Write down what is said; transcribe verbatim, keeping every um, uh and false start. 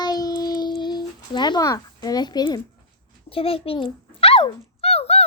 Ver bana. Bebek benim. Köpek benim. Au, au, au.